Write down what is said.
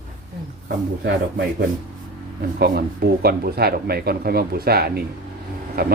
คำบูชาดอกไม้เพิ่น อันของอันปูก่อนบูชาดอกไม้ก่อนค่อยมาบูชาอันนี้ ครับ